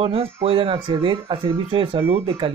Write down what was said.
Puedan acceder a servicios de salud de calidad.